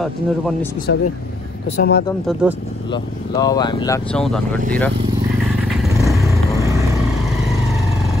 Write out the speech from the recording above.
तिनीहरू पनि निस्किसके। समातम त दोस्त। ल ल अब हामी लाग्छौँ धनगढीतिर।